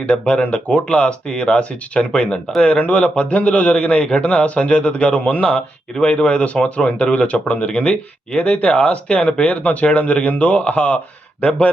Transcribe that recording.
72 కోట్ల ఆస్తి రాసిచ్చి చనిపోయిందంట. 2018లో జరిగిన ఈ ఘటన సంజయ్ దత్ గారు మొన్న 2025 సంవత్సరం ఇంటర్వ్యూలో చెప్పడం జరిగింది. ఏదైతే ఆస్తి ఆయన పేరున చేయడం జరిగిందో ఆ 70